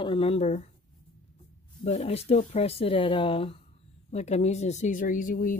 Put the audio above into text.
Remember, but I still press it at like I'm using Siser EasyWeed